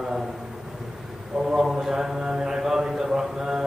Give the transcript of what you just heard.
اللهم اجعلنا من عبادك الرحمن.